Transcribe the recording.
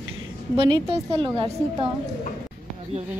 Bonito este lugarcito.